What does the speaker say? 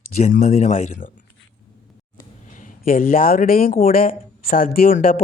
ജന്മദിനമായിരുന്നു. എല്ലാവരുടെയും കൂടെ സദ്യ ഉണ്ടപ്പോൾ.